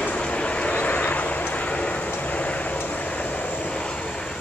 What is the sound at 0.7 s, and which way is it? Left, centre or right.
Vehicle, left.